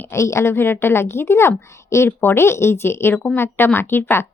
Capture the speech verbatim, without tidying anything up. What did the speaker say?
এই অ্যালোভেরাটা লাগিয়ে দিলাম। এরপরে এই যে এরকম একটা মাটির পাত্র।